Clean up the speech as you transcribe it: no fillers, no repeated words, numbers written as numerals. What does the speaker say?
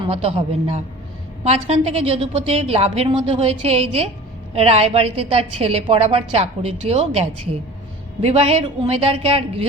সম্মত হবেন না। মাঝখান থেকে যদুপতির লাভের মধ্যে হয়েছে এই যে, রায়বাড়িতে তার ছেলে পড়াবার চাকরিটিও গেছে। বিবাহের উমেদারকে আর গৃহ।